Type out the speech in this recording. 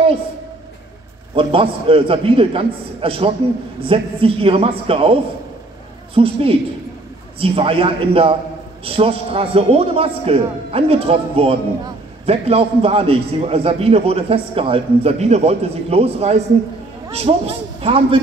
Auf! Und Sabine, ganz erschrocken, setzt sich ihre Maske auf. Zu spät. Sie war ja in der Schlossstraße ohne Maske angetroffen worden. Weglaufen war nicht. Sabine wurde festgehalten. Sabine wollte sich losreißen. Schwupps, haben wir